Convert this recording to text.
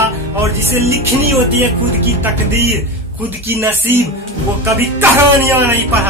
और जिसे लिखनी होती है खुद की तकदीर, खुद की नसीब, वो कभी कहानियां नहीं पढ़ा।